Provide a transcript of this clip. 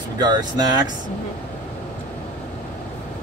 We got our snacks.